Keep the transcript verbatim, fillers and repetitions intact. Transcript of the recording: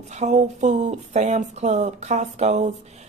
Whole Foods, Sam's Club, Costco's.